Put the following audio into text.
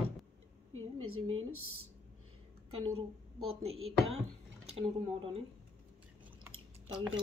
Ya, mais ou menos. Kanuru boot ne'e ida, kanuru modo ne'e. Tau ida.